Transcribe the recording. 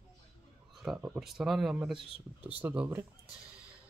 Restorani u Americi su dosta dobri.